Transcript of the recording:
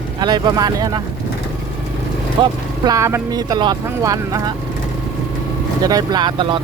อะไรประมาณนี้นะ เพราะปลามันมีตลอดทั้งวันนะฮะ จะได้ปลาตลอด